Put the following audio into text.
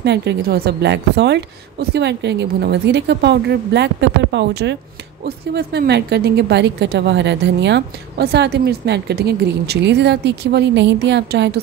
Add करेंगे थोड़ा सा ब्लैक सॉल्ट, उसके बाद ऐड करेंगे भुना हुआ ज़ीरे का powder, black pepper powder. उसके बाद इसमें हम ऐड कर देंगे बारीक कटा हुआ हरा धनिया और साथ ही हम इसमें ऐड कर देंगे ग्रीन चिली। ज़्यादा तीखी वाली नहीं थी, आप चाहें तो।